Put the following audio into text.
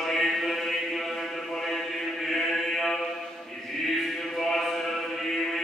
Никона, митрополита Евгения, епископа Серафима,